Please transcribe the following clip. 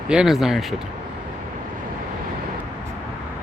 Я не знаю, що це.